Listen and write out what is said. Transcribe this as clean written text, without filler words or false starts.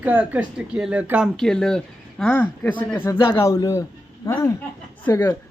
कष्ट केलं, काम केलं, हां, कसं कसं जगावलं, हां, सगळं.